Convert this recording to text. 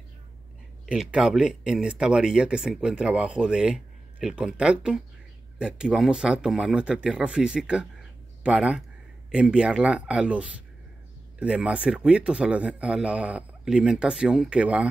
el cable en esta varilla que se encuentra abajo de el contacto. De aquí vamos a tomar nuestra tierra física para enviarla a los demás circuitos, a la alimentación que va.